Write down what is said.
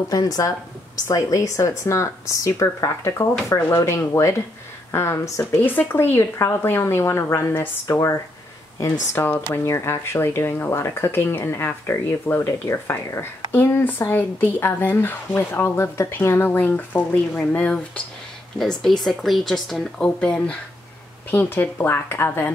Opens up slightly, so it's not super practical for loading wood. So basically you'd probably only want to run this door installed when you're actually doing a lot of cooking and after you've loaded your fire. Inside the oven, with all of the paneling fully removed, it is basically just an open painted black oven.